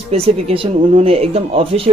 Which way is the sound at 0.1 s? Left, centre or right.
Right.